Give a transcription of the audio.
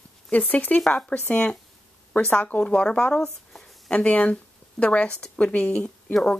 Is 65% recycled water bottles, and then the rest would be your